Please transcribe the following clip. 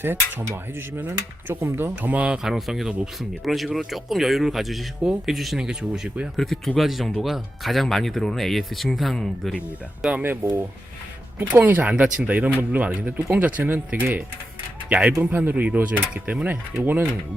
점화 해주시면은 조금 더 점화 가능성이 더 높습니다. 그런 식으로 조금 여유를 가지시고 해주시는 게 좋으시고요. 그렇게 두 가지 정도가 가장 많이 들어오는 AS 증상들입니다. 그 다음에 뭐 뚜껑이 잘 안 닫힌다 이런 분들도 많으신데, 뚜껑 자체는 되게 얇은 판으로 이루어져 있기 때문에 요거는